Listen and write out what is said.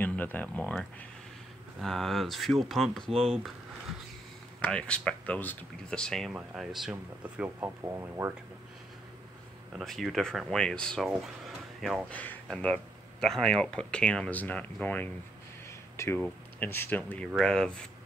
Into that more. Fuel pump lobe, I expect those to be the same. I assume that the fuel pump will only work in a few different ways. So, you know, and the high output cam is not going to instantly rev.